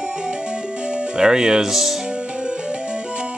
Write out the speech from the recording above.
There he is.